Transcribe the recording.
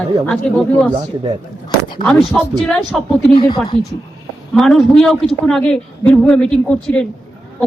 আজকে ববিও আসছে। আমি সব জেলায় সব প্রতিনিধিদের পাঠিয়েছি। মানস ভূঁইয়াও কিছুক্ষণ আগে বীরভূমে মিটিং করছিলেন।